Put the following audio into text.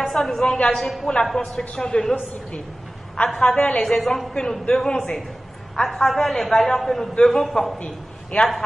Personnes engagées pour la construction de nos cités, à travers les exemples que nous devons être, à travers les valeurs que nous devons porter et à